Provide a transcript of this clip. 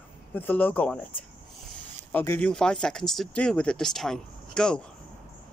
With the logo on it. I'll give you 5 seconds to deal with it this time. Go.